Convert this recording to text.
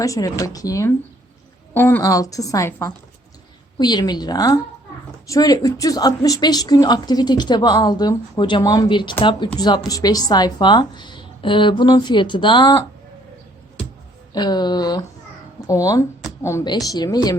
Şöyle bakayım. 16 sayfa. Bu 20 lira. Şöyle 365 gün aktivite kitabı aldım. Kocaman bir kitap, 365 sayfa. Bunun fiyatı da 10, 15, 20,